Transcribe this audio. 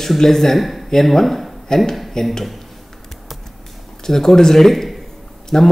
Should less than n1 and n2. So the code is ready. Num.